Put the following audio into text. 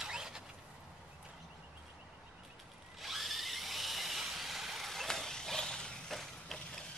(no speech)